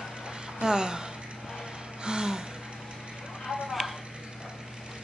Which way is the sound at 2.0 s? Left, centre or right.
Right.